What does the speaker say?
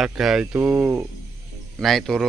Harga itu naik turun.